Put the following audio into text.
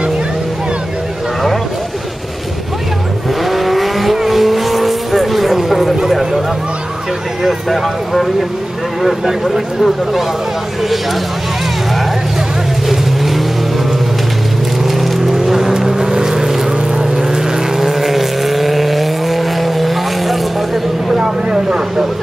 Ja. Ska vi se, just det, han går inte, just det, går inte ut och tar han. Nej. Han lite grann här nu.